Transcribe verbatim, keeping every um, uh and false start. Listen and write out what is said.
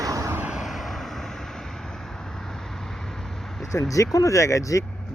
দেখছেন, যে কোনো জায়গায় যে।